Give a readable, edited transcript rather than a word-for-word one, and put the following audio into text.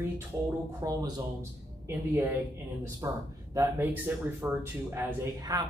Total chromosomes in the egg and in the sperm. That makes it referred to as a haploid.